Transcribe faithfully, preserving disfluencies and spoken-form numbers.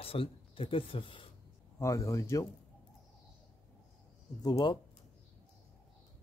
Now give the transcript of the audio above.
يحصل تكثف. هذا هو الجو، الضباب.